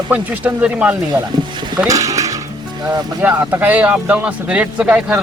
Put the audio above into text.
25 ton जरी माल निघाला तरी म्हणजे आता काय अपडाऊन असतं, रेटचं काय खरं.